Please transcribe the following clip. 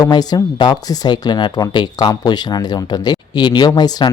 Neomycin doxycycline అనేటువంటి composition అనేది ఉంటుంది. ఈ నియోమైసిన్.